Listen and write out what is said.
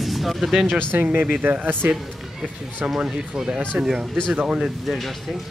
The dangerous thing maybe the acid. If someone hit for the acid, this is the only dangerous thing.